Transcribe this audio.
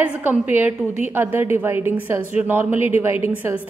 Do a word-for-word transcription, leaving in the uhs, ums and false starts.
As compare to the other dividing cells, जो normally dividing sales.